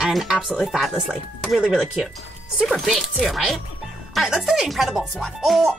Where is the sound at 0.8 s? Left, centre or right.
Centre.